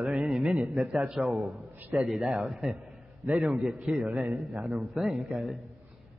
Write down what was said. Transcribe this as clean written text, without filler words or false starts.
Any minute, but that's all steadied out. They don't get killed, I don't think.